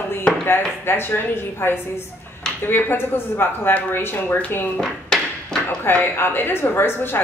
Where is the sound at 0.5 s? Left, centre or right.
Left.